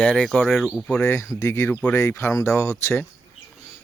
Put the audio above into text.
1.5 একরের উপরে দিঘির উপরে এই ফার্ম দেওয়া হচ্ছে।